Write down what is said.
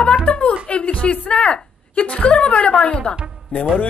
Abarttın bu evlilik şeysine ha. Ya çıkılır mı böyle banyodan? Ne var?